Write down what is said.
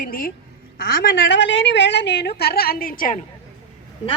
ఆమె నడవలేని వేళ నేను కర్ర అందించాను.